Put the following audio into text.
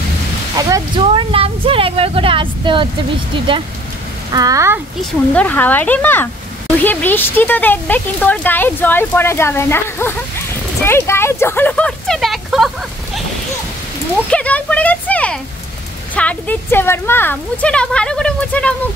একবার জোর নামছে আর একবার করে আসতে হচ্ছে বৃষ্টিটা। কি সুন্দর হাওয়া রে মা। রুহি বৃষ্টি তো দেখবে, কিন্তু ওর গায়ে জল পড়া যাবে না। যেই গায়ে জল পড়ছে দেখো, মুখে জল পড়ে গেছে। ছাট দিচ্ছে এবার মা, মুছে নাও, ভালো করে মুছে নাও।